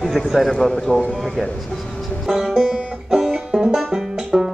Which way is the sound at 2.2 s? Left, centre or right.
Centre.